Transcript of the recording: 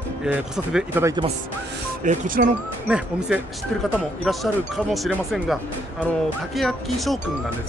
来させていただいてます。こちらのね、お店知ってる方もいらっしゃるかもしれませんが、竹焼翔くんがです。